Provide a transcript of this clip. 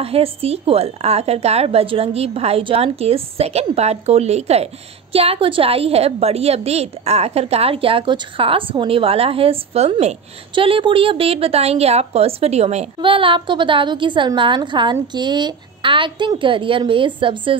है सीक्वल। आखिरकार बजरंगी भाईजान के सेकंड पार्ट को लेकर क्या कुछ आई है बड़ी अपडेट, आखिरकार क्या कुछ खास होने वाला है इस फिल्म में, चलिए पूरी अपडेट बताएंगे आपको इस वीडियो में। वेल, आपको बता दूं कि सलमान खान के एक्टिंग करियर में सबसे